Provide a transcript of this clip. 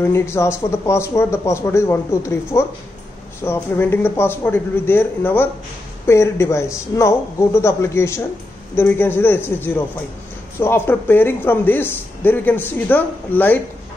We need to ask for the password. The password is 1234. So after entering the password, it will be there in our paired device. Now go to the application. There we can see the HC05. So after pairing from this, there we can see the light.